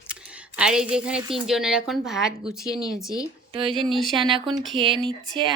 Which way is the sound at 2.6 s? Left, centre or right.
Centre.